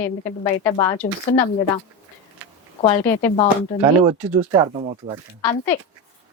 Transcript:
ఎందుకంటే బయట బాగా చూస్తున్నాం కదా, క్వాలిటీ అయితే బాగుంటుంది. కానీ వచ్చి చూస్తే అర్థమవుతుంది అక్క. అంతే.